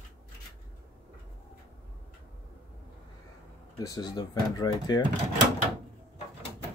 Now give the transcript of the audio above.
This is the vent right here.